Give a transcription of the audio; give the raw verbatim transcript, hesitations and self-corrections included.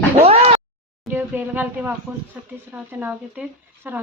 देव bell घालते वाकून, सतीशरावचे नाव घेते सर्वांना.